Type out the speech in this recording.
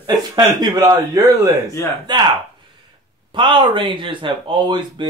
It's not even on your list. Yeah. Now, Power Rangers have always been.